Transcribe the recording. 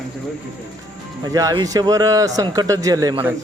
म्हणजे आयुष्यभर संकटच झेललंय म्हणायचं.